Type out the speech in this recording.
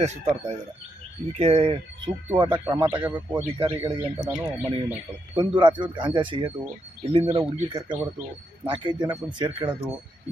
ಸುತ್ತಾಡ್ತಾ ಇದ್ದಾರೆ. ಇದಕ್ಕೆ ಸೂಕ್ತವಾದ ಕ್ರಮ ತಗೋಬೇಕು ಅಧಿಕಾರಿಗಳಿಗೆ ಅಂತ ನಾನು ಮನವಿ ಮಾಡ್ಕೊಳ್ಳೋದು. ಬಂದು ರಾತ್ರಿ ಹೊತ್ತು ಗಾಂಜಾ ಸೇಯೋದು, ಎಲ್ಲಿಂದಲೋ ಹುಡುಗಿರು ಕರ್ಕೊಬರೋದು, ನಾಲ್ಕೈದು ಜನ ಬಂದು ಸೇರ್ಕೊಳ್ಳೋದು.